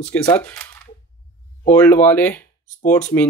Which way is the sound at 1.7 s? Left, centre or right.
Centre.